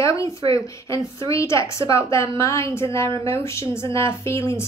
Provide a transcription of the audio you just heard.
Going through, and 3 decks about their mind and their emotions and their feelings.